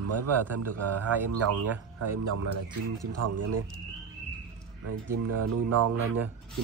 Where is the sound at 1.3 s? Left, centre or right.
Right.